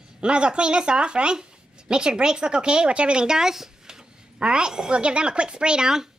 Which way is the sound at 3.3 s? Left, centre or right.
Centre.